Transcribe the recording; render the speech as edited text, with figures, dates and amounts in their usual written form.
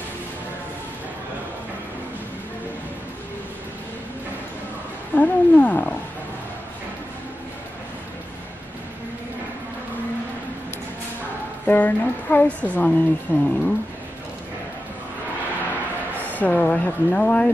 I don't know. There are no prices on anything, so I have no